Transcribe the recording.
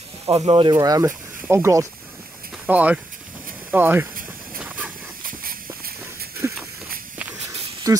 I have no idea where I am. Oh God. Uh-oh. Uh-oh. Do